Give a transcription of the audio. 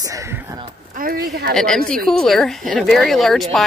An empty cooler and a very large pile.